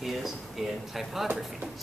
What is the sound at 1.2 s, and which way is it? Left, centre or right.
Speech, centre.